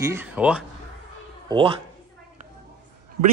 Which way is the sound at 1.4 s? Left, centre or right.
Centre.